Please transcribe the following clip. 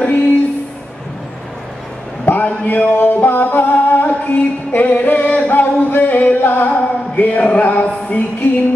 Berriz, baino badakit ere daudela gerra zikin.